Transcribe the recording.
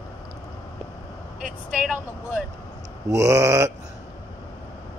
It stayed on the wood. What?